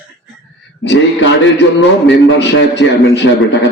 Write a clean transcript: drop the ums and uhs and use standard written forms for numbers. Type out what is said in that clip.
যেই কার্ডের জন্য মেম্বার সাহেব, চেয়ারম্যান সাহেবের টাকা।